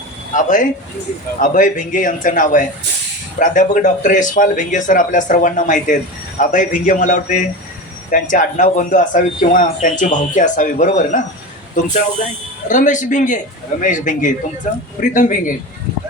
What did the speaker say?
अभय भिंगे यांचं नाव आहे. प्राध्यापक डॉक्टर यशपाल भिंगे सर आपल्या सर्वांना माहिती आहेत. अभय भिंगे मला वाटते त्यांचे आडनाव बंधू असावीत किंवा त्यांची भावकी असावी, बरोबर ना? तुमचं नाव काय? रमेश भिंगे. रमेश भिंगे. तुमचं? प्रीतम भिंगे.